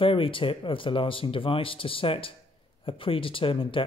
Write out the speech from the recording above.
Very tip of the lancing device to set a predetermined depth.